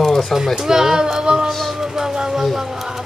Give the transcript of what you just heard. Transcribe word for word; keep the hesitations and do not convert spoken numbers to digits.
さんまい。うわわわわわわわわわわ。